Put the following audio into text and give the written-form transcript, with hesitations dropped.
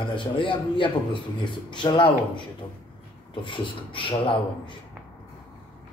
Ale ja po prostu nie chcę. Przelało mi się to wszystko, przelało mi się.